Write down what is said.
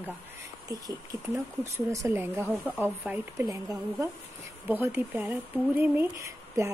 देखिए कितना खूबसूरत सा लहंगा होगा और वाइट पे लहंगा होगा, बहुत ही प्यारा। पूरे में।